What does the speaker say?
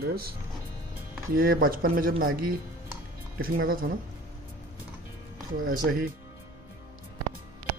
ये बचपन में जब मैगी टिफिन में आता था ना, तो ऐसे ही।